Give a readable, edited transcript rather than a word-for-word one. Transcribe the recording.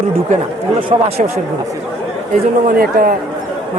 ঢুকে না, এগুলো সব আশেপাশের গরু। এই জন্য মানে একটা।